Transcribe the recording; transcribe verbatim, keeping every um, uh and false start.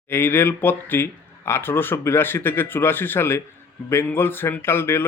এই রেলপথটি আঠেরোশো বিরাশি থেকে চুরাশি সালে বেঙ্গল সেন্ট্রাল রেলওয়ে।